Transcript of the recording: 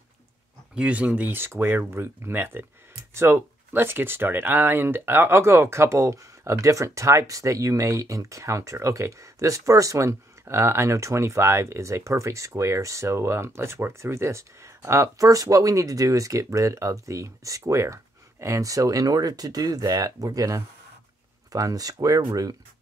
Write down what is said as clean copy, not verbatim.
using the square root method. So let's get started. And I'll go a couple of different types that you may encounter. Okay, this first one, I know 25 is a perfect square, so let's work through this. First, what we need to do is get rid of the square. And so in order to do that, we're going to find the square root.